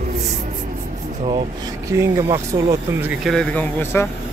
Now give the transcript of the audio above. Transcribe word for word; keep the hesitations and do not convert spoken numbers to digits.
Xo'p, keyingi mahsulotimizga keladigan bo'lsa.